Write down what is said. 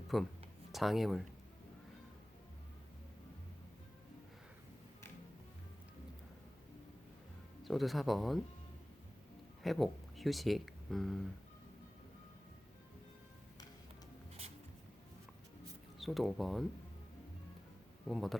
품, 장애물. 소드 4번 회복, 휴식. 소드 5번. 5번 뭐더라?